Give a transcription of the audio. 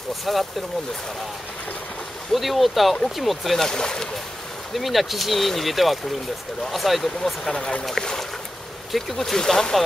こう下がってるもんですから、ボディウォーター沖も釣れなくなってて、でみんな岸に逃げてはくるんですけど、浅いとこも魚がいなくて、結局中途半端。